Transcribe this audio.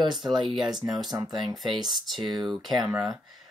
Is to let you guys know something face to camera.